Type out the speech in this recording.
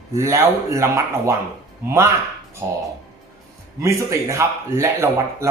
แล้วระมัดระวังมากพอ มีสตินะครับและระวัด